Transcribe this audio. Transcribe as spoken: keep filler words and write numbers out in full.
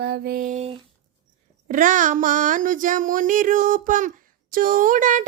రామానుజముని రూపం చూడట.